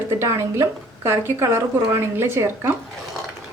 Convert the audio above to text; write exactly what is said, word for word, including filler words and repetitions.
ചേർത്തിട്ടാണെങ്കിലും കറിക്ക് കളർ കുറവാണെങ്കിൽ ചേർക്കാം.